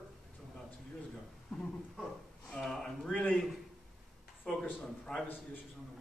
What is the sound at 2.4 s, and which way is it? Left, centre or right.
Speech, centre.